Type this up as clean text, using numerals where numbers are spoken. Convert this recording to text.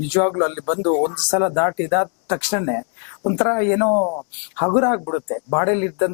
ನಿಜವಾಗ್ಲೂ ಅಲ್ಲಿ ಬಂದು ಒಂದು ಸಲ ದಾಟಿ ಇದಾದ ತಕ್ಷಣ ಒಂಥರ ಏನೋ ಹಗುರ ಆಗ್ಬಿಡುತ್ತೆ ಬಾಡಿಯಲ್ಲಿ.